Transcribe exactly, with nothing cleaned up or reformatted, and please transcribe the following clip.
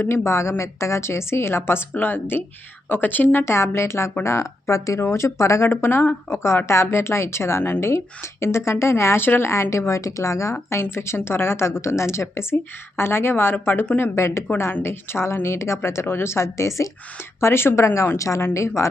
బాగా మెత్తగా చేసి ఇలా పసుపులో అద్ది ఒక చిన్న ట్యాబ్లెట్లా కూడా ప్రతిరోజు పరగడుపున ఒక ట్యాబ్లెట్లా ఇచ్చేదానండి. ఎందుకంటే న్యాచురల్ యాంటీబయాటిక్ లాగా ఆ ఇన్ఫెక్షన్ త్వరగా తగ్గుతుందని చెప్పేసి. అలాగే వారు పడుకునే బెడ్ కూడా అండి చాలా నీట్గా ప్రతిరోజు సర్దేసి పరిశుభ్రంగా ఉంచాలండి వారు.